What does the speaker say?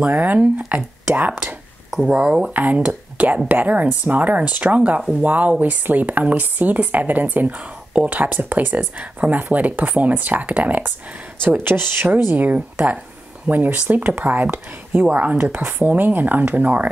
Learn, adapt, grow, and get better and smarter and stronger while we sleep. And we see this evidence in all types of places, from athletic performance to academics. So it just shows you that when you're sleep deprived, you are underperforming and undernourished.